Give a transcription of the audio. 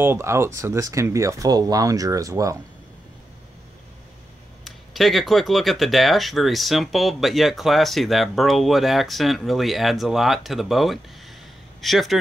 Fold out, so this can be a full lounger as well. Take a quick look at the dash. Very simple, but yet classy. That burlwood accent really adds a lot to the boat. Shifter